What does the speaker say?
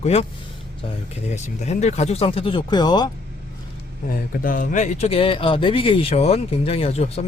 고요. 자, 이렇게 되겠습니다. 핸들 가죽 상태도 좋고요. 네, 그 다음에 이쪽에 내비게이션 굉장히 아주.